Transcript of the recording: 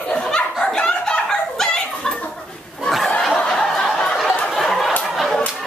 I forgot about her face!